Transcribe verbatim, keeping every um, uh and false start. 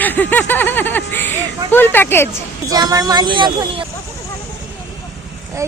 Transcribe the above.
Full package. যে আমার মানি এখনই।